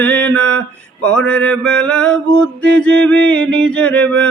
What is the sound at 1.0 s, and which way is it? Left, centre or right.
Music, centre.